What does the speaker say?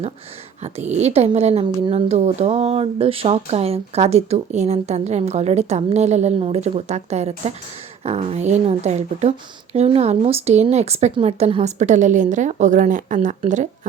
ಅದೇ ಟೈಮಲ್ಲೇ ನಮ್ಗೆ ಇನ್ನೊಂದು ದೊಡ್ಡ ಶಾಕ್ ಕಾದಿತ್ತು. ಏನಂತಂದರೆ, ನಿಮ್ಗೆ ಆಲ್ರೆಡಿ ತಮ್ನೇಲಲ್ಲಿ ನೋಡಿದರೆ ಗೊತ್ತಾಗ್ತಾ ಇರುತ್ತೆ ಏನು ಅಂತ ಹೇಳ್ಬಿಟ್ಟು. ಇವನು ಆಲ್ಮೋಸ್ಟ್ ಏನು ಎಕ್ಸ್ಪೆಕ್ಟ್ ಮಾಡ್ತಾನೆ ಹಾಸ್ಪಿಟಲಲ್ಲಿ ಅಂದರೆ ಒಗ್ಗರಣೆ ಅನ್ನ, ಅಂದರೆ.